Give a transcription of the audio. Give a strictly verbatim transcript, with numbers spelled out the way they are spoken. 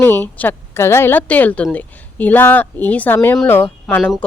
చక్కగా ఇలా తేలుతుంది. ఇలా ఈ సమయంలో మనం.